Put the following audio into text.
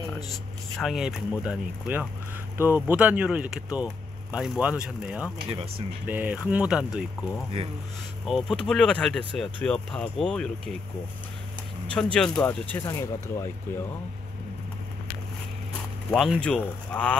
아주 상해 백모단이 있고요. 또 모단류를 이렇게 또 많이 모아놓으셨네요. 예, 맞습니다. 네, 흑모단도 있고. 예. 포트폴리오가 잘 됐어요. 두엽하고 이렇게 있고. 천지연도 아주 최상해가 들어와 있고요. 왕조. 아,